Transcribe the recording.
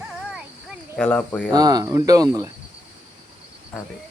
ఎలా పోయాలి? ఉంటే ఉందిలే. అది.